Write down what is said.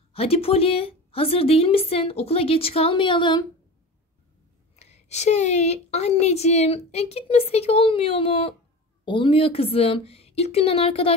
Hadi Polly, hazır değil misin? Okula geç kalmayalım. Anneciğim, gitmesek olmuyor mu? Olmuyor kızım. İlk günden arkadaş.